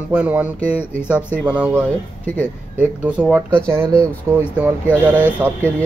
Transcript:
1.1 के हिसाब से ही बना हुआ है, ठीक है। एक 200 वाट का चैनल है, उसको इस्तेमाल किया जा रहा है साब के लिए।